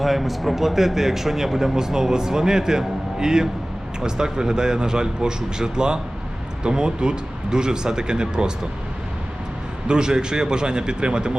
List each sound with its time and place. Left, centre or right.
0.0 s a man's voice: centre; by 8.5 s right
9.8 s speech: right